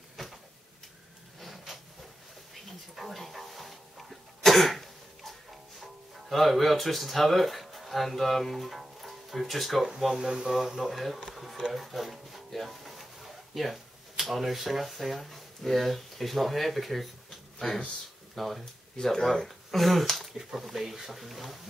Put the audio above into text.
Piggy's recording. Hello, we are Twisted Havoc, and we've just got one member not here, called Theo. Yeah. Yeah. Our new singer, Theo. Yeah. He's not here because he's no idea. He's at work. He's probably sucking down.